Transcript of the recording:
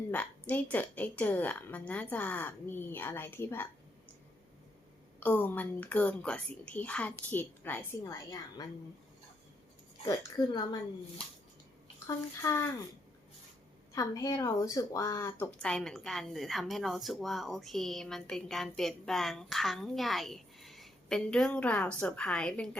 แบบได้เจออ่ะมันน่าจะมีอะไรที่แบบ เออ มันเกินกว่าสิ่งที่คาดคิดหลายสิ่งหลายอย่างมันเกิดขึ้นแล้วมันค่อนข้างทำให้เรารู้สึกว่าตกใจเหมือนกัน หรือทำให้เรารู้สึกว่าโอเค มันเป็นการเปลี่ยนแปลงครั้งใหญ่ เป็นเรื่องราวเซอร์ไพรส์เป็น